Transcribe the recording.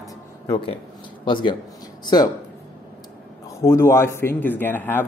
Okay, let's go. So, who do I think is gonna have